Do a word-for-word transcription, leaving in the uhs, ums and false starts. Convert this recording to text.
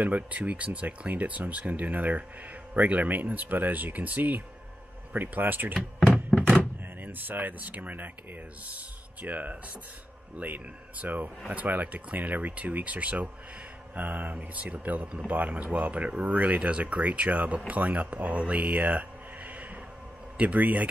Been about two weeks since I cleaned it, so I'm just gonna do another regular maintenance, but as you can see, pretty plastered, and inside the skimmer neck is just laden. So that's why I like to clean it every two weeks or so. Um, you can see the buildup on the bottom as well, but it really does a great job of pulling up all the uh, debris, I